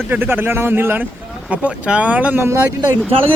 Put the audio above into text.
ഇട്ടിട്ട് കടലാണ് വന്നുള്ളതാണ്. അപ്പോൾ ചാള നന്നായിട്ടുണ്ടായിരുന്നു. ചാള.